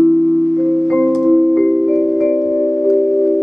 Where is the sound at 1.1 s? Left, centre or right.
Centre.